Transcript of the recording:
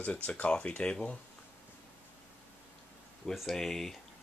It's a coffee table with a